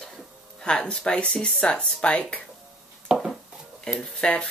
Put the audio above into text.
Hot and spicy spike and fat.